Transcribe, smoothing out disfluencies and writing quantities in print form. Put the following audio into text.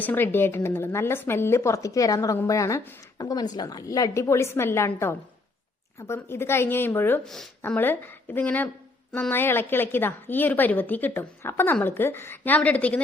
Ready ആയിട്ടുണ്ടെന്നുള്ളത്. നല്ല smell പുറത്തേക്ക് വരാൻ തുടങ്ങുമ്പോഴാണ് നമുക്ക് മനസ്സിലാവും, നല്ല അടിപൊളി സ്മെല്ലാണ് കേട്ടോ. അപ്പം ഇത് കഴിഞ്ഞ് കഴിയുമ്പോഴും നമ്മൾ ഇതിങ്ങനെ നന്നായി ഇളക്കി ഇളക്കി ഇതാ ഈ ഒരു പരുവത്തിൽ കിട്ടും. അപ്പം നമ്മൾക്ക് ഞാൻ ഇവിടെ എടുത്തേക്കുന്ന